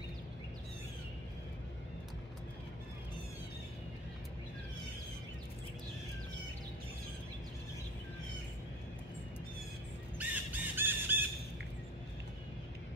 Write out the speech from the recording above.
(no speech)